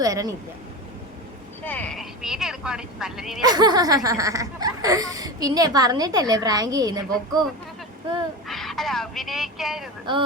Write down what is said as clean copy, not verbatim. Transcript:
വരണില്ല. Video എടുക്കുവാണെങ്കിൽ നല്ല രീതിയിൽ. പിന്നെ പറഞ്ഞിട്ടല്ലേ പ്രാങ്ക് ചെയ്യുന്നത്, പൊക്കോ. അല്ല, അഭിനയിക്കായിരുന്നു. ഓ.